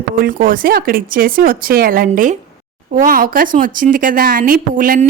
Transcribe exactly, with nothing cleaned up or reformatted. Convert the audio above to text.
పూలు కోసి అక్కడ ఇచ్చేసి వచ్చేయాలండి. ఓ అవకాశం వచ్చింది కదా అని పూలన్నీ.